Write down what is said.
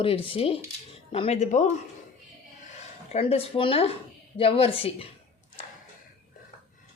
ஊறிடுச்சு. நம்ம இது இப்போ 2 ஸ்பூனு ஜவ்வரிசி.